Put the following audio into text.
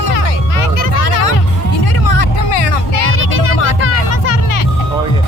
കാരണം ഇനിയൊരു മാറ്റം വേണം, കേരളത്തിനൊരു മാറ്റം വേണം. സാറിനെ. ഓക്കെ.